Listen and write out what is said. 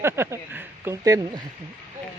กุ้งเต้น.